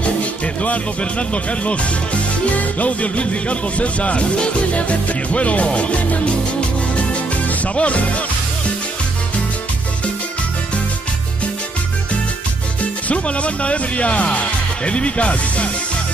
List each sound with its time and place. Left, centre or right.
0.6 s speech: left
7.4 s music: left
13.1 s speech: left